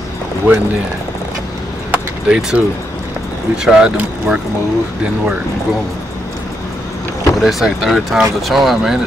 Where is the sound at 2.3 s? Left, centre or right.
Centre.